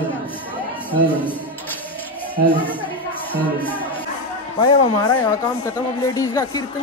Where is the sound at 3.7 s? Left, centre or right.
Centre.